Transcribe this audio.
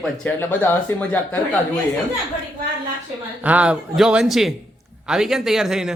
જ છે, એટલે બધા હસી મજાક કરતા જ હોય એમ. ઘડીક વાર લાગશે મારે. હા, જો વંશી આવી ગયા ને તૈયાર થઈને.